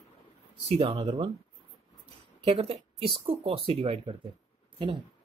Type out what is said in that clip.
सीधा another one क्या करते हैं, इसको कॉस से डिवाइड करते हैं, है ना।